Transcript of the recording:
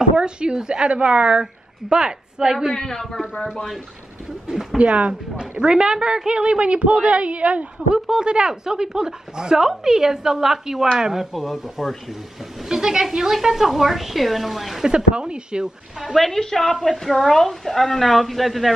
Horseshoes out of our butts. Like we ran over a bird once. Yeah. Remember, Kaylee, when you pulled who pulled it out? Sophie pulled it. Sophie is the lucky one. I pulled out the horseshoe. She's like, I feel like that's a horseshoe, and I'm like, it's a pony shoe. When you shop with girls, I don't know if you guys have ever.